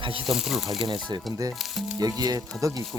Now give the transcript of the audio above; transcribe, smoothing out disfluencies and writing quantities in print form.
가시덤불을 발견했어요. 근데 여기에 더덕이 있고.